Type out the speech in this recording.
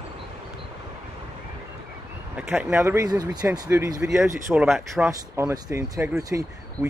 Okay, now the reasons we tend to do these videos, it's all about trust, honesty, integrity. We